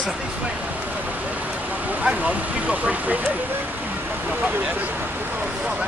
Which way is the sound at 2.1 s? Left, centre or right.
Right.